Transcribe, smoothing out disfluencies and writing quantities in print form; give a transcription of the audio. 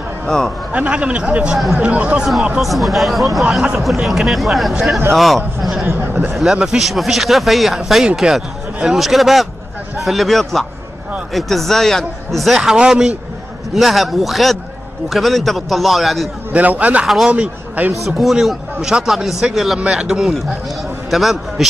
آه. اهم حاجة ما نختلفش، المعتصم معتصم واللي هيفضه على حسب كل إمكانيات واحد، مش كده؟ آه، لا مفيش اختلاف في اي كان. المشكلة بقى في اللي بيطلع. انت إزاي يعني، إزاي حرامي نهب وخد وكمان انت بتطلعه؟ يعني ده لو أنا حرامي هيمسكوني ومش هطلع من السجن إلا لما يعدموني. تمام.